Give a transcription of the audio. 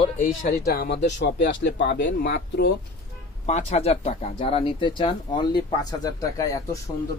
এই শাড়িটা আমাদের শপে আসলে পাবেন মাত্র 5000 টাকা। যারা নিতে চান অনলি 5000 টাকা এত সুন্দর।